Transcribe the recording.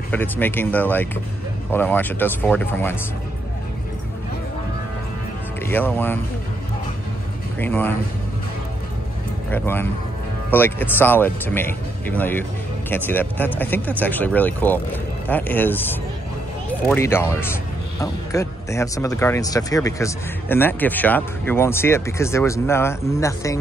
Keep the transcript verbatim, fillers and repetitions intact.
But it's making the like, hold on, watch, it does four different ones. It's like a yellow one, green one, red one. But like, it's solid to me, even though you can't see that. But that's, I think that's actually really cool. That is forty dollars. Oh, good. They have some of the Guardian stuff here because in that gift shop, you won't see it because there was no nothing.